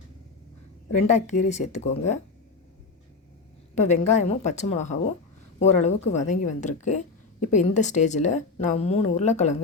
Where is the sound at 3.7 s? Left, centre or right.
Left.